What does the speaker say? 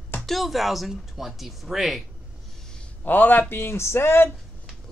2023. All that being said,